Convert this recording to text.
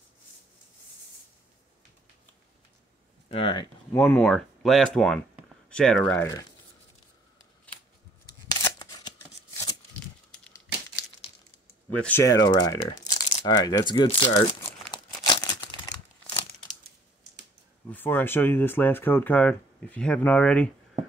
Alright, one more. Last one. Shadow Rider. With Shadow Rider. Alright, that's a good start. Before I show you this last code card, if you haven't already,